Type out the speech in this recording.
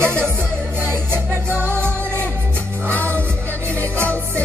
Te absuelva y te perdone, aunque a mí me cause.